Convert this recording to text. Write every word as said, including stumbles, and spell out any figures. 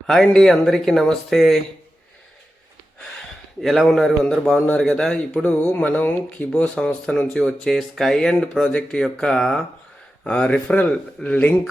Hi అండి, అందరికీ నమస్తే. ఎలా ఉన్నారు? అందరూ బాగున్నారు కదా? ఇప్పుడు మనం కిబో సంస్థ నుంచి వచ్చే sky and project యొక్క రిఫరల్ లింక్.